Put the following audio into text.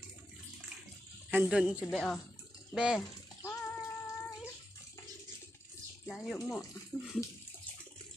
Andun si Be, oh. Be. Hi! Layo mo.